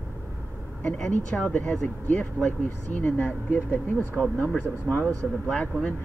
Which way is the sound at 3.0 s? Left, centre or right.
Left.